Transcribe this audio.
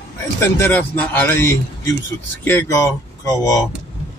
Jestem teraz na Alei Piłsudskiego koło